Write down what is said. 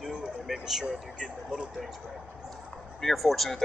Do and making sure they're getting the little things right. You're fortunate.